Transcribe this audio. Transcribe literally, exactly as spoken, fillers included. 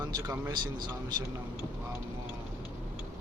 మంచు కమ్మేసింది స్వామి శరణం. వామ్మో.